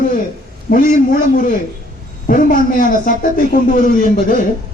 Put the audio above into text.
ஒரு மொழியின் மூலம் ஒரு பெரும்பான்மையான சட்டத்தை கொண்டு வருவது என்பது.